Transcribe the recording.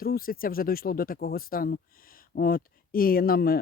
труситься, вже дійшло до такого стану. От. І нам.